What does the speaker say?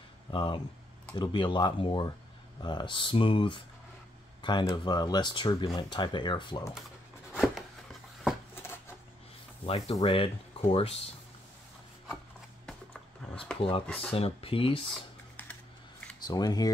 It'll be a lot more smooth, kind of less turbulent type of airflow. Like the red, of course. Let's pull out the center piece. So in here